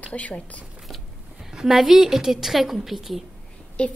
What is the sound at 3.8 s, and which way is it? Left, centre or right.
Speech, left.